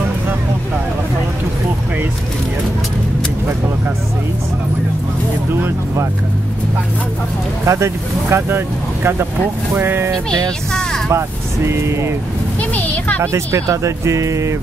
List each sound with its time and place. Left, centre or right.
7.6 s speech: right
10.7 s vehicle: centre
11.1 s speech: right
12.7 s a sound: left
13.2 s speech: right